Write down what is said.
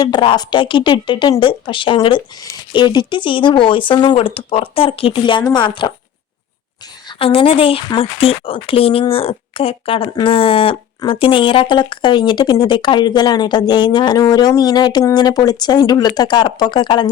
ഡ്രാഫ്റ്റാക്കിയിട്ട് ഇട്ടിട്ടുണ്ട്. പക്ഷെ അങ്ങോട്ട് എഡിറ്റ് ചെയ്ത് വോയിസ് ഒന്നും കൊടുത്ത് പുറത്തിറക്കിയിട്ടില്ല എന്ന് മാത്രം. അങ്ങനെ ദേ മത്തി ക്ലീനിങ് ഒക്കെ കടന്ന് മത്തി നേരാക്കലൊക്കെ കഴിഞ്ഞിട്ട് പിന്നെ ദേ കഴുകലാണ് കേട്ടോ. ഞാൻ ഓരോ മീനായിട്ട് ഇങ്ങനെ പൊളിച്ച് അതിന്റെ ഉള്ളിലത്തെ കറുപ്പൊക്കെ കളഞ്ഞ്.